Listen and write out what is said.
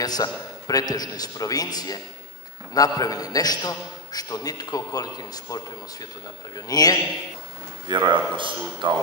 Djeca pretežno iz provincije napravili nešto što nitko u kolektivnim sportovima u svijetu napravio nije. Vjerojatno su ta.